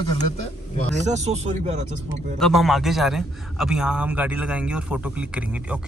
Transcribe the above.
कर लेते हैं। 100 रुपया चश्मा। अब हम आगे जा रहे हैं, अब यहाँ हम गाड़ी लगाएंगे और फोटो क्लिक करेंगे। ओके।